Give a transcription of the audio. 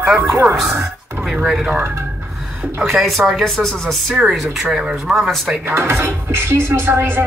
Of course, it'll be rated R. Okay, so I guess this is a series of trailers. My mistake, guys. Excuse me, somebody's in.